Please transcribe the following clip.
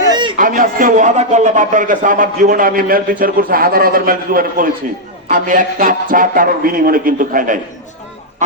আমি আজকে ওয়াদা করলাম আপনার কাছে, আমার জীবনে আমি মেল বিচার করছি, হাজার হাজার মেল বিচার করেছি, আমি এক কাপ চা কারোর বিনিময়ে কিন্তু খাই নাই।